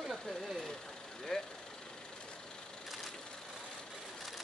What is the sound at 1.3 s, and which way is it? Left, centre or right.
Speech, left.